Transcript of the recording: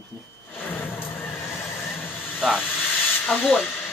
Так. Огонь.